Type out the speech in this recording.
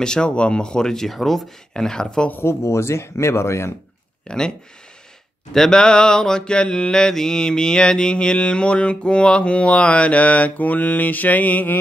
می‌شه و مخارج حروف، یعنی حرفا خوب واضح میبراین. یعنی تبارك الذي بيده الملك وهو على كل شيء.